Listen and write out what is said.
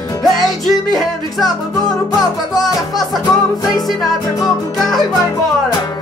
Hey, Jimi Hendrix, abandona o palco agora. Faça como fez Sinatra, compra o carro e vai embora.